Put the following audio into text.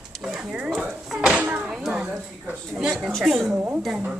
In here. Okay. And then you can check the hole. Done.